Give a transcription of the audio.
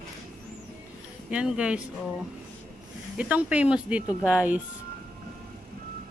Yan guys, oh. Itong famous dito guys.